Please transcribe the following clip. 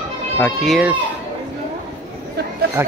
Aquí es.